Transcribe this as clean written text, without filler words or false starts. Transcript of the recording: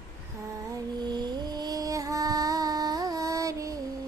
Hare Hare.